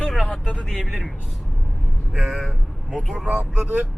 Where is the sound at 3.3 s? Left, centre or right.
Right.